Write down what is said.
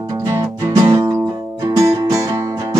(no speech)